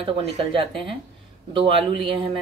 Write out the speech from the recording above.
तो वो निकल जाते हैं। 2 आलू लिए हैं।